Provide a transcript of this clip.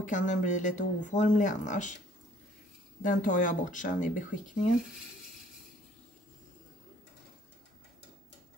Kan den bli lite oformlig annars. Den tar jag bort sen i beskickningen.